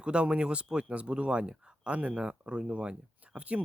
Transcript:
Яку дав мені Господь на збудування, а не на руйнування. А втім,